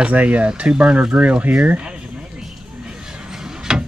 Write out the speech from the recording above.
Has a two-burner grill here.